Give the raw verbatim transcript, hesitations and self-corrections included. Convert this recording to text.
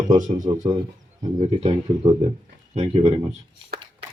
Persons also, I'm very thankful for them. Thank you very much.